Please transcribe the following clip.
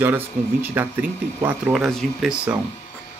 Horas com 20 dá 34 horas de impressão.